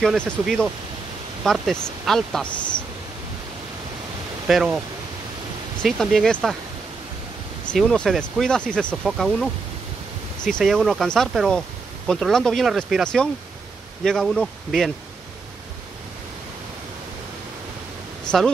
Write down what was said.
He subido partes altas, pero sí, también esta, si uno se descuida, sí se sofoca uno, sí se llega uno a cansar, pero controlando bien la respiración, llega uno bien. Saludos.